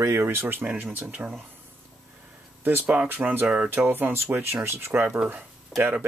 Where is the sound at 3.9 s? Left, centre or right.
Right.